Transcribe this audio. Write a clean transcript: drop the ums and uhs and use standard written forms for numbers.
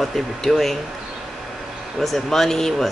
What they were doing. Was it money?